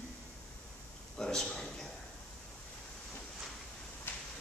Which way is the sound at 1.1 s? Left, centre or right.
Centre.